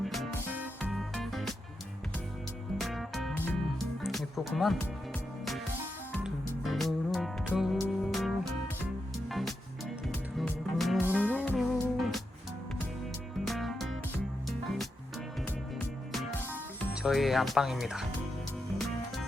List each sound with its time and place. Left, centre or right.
0.0 s music: centre
2.7 s music: centre
6.1 s music: centre
9.3 s music: centre
11.3 s music: centre
13.4 s music: centre
16.1 s music: centre